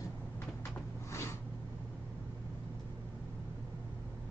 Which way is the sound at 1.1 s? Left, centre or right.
Left.